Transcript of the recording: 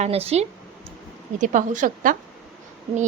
अशी इथे पाहू शकता. मी.